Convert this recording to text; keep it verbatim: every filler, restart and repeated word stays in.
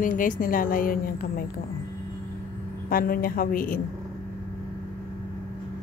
Guys, nilalayo niya ang kamay ko. Paano niya hawiin?